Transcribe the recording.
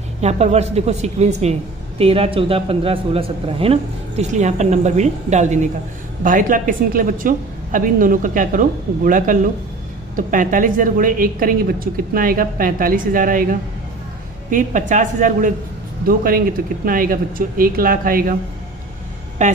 यहाँ पर वर्ष देखो सीक्वेंस में 13, 14, 15, 16, 17 है ना, तो इसलिए यहाँ पर नंबर भी डाल देने का। भारित लाभ कैसे निकले बच्चों, अब इन दोनों का क्या करो, गुणा कर लो। तो 45,000 गुणे 1 करेंगे बच्चों कितना आएगा, 45,000 आएगा। फिर 50,000 गुणे 2 करेंगे तो कितना आएगा बच्चों, 1 लाख आएगा।